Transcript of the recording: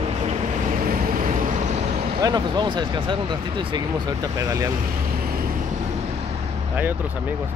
Bueno, pues vamos a descansar un ratito y seguimos ahorita pedaleando. Hay otros amigos.